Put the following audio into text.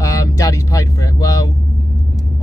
Daddy's paid for it. Well,